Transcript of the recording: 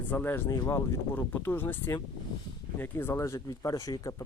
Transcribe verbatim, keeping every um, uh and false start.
Залежний вал відбору потужності, який залежить від першої К П.